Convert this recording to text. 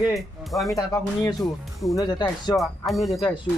আমি তাৰ পৰা শুনি আছো, তুহুনে যাতে আহিছ, আমিও যাতে আহিছো।